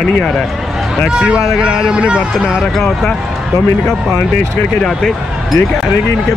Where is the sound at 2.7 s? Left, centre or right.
Centre.